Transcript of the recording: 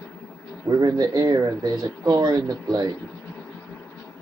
We're in the air and there's a car in the plane.